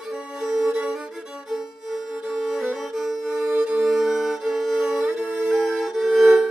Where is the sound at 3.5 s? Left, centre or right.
Centre.